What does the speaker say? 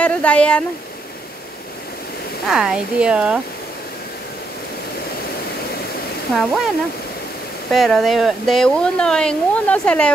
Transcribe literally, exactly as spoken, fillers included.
Dayana. Ay, Dios. Ah, bueno. Pero de, de uno en uno se le